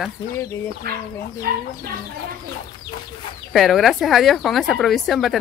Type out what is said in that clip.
Sí, días que vende. Pero gracias a Dios con esa provisión va a tener.